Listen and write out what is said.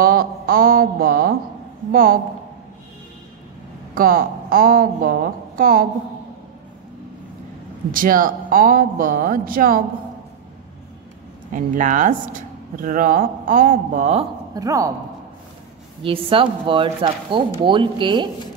अ ब बॉब, क अ ब कॉब, ज अ ब job, and last र अ ब रॉब। ये सब वर्ड्स आपको बोल के।